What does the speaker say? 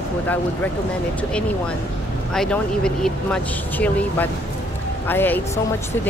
Food. I would recommend it to anyone. I don't even eat much chili, but I ate so much today.